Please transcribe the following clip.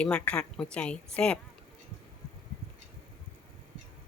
มักคักหัวใจแซ่บ.